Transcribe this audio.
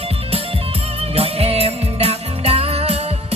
Gọi em đạp đá.